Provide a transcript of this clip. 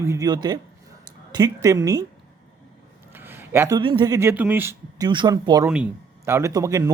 ভিডিওতে। ঠিক তেমনি এতদিন থেকে যে তুমি টিউশন পড়োনি, তাহলে তোমাকে।